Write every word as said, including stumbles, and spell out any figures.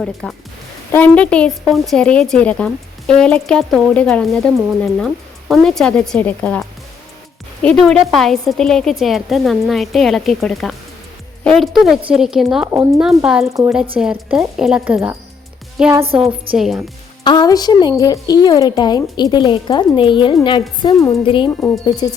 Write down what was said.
കൊടുക്കാം. രണ്ട് ടീസ്പൂൺ ചെറിയ ജീരകം, ഏലക്ക തോട് കളഞ്ഞത് മൂന്നെണ്ണം ഒന്ന് ചതച്ചെടുക്കുക. ഇതൂടെ പായസത്തിലേക്ക് ചേർത്ത് നന്നായിട്ട് ഇളക്കി കൊടുക്കാം. എടുത്തു വച്ചിരിക്കുന്ന ഒന്നാം പാൽ കൂടെ ചേർത്ത് ഇളക്കുക. ഗ്യാസ് ഓഫ് ചെയ്യാം. ആവശ്യമെങ്കിൽ ഈ ഒരു ടൈം ഇതിലേക്ക് നെയ്യിൽ നട്ട്സും മുന്തിരിയും മൂപ്പിച്ച്.